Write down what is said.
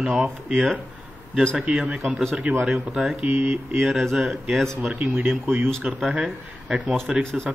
Of air. जैसा कि हमें कंप्रेसर के बारे में पता है कि air as a gas working medium को यूज़ करता है, एटमॉस्फेरिक से।